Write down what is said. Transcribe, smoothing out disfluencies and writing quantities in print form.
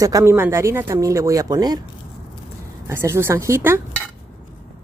Acá mi mandarina también le voy a poner. Hacer su zanjita.